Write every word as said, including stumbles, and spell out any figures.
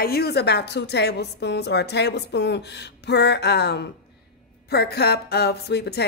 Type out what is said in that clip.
I use about two tablespoons or a tablespoon per, um, per cup of sweet potato.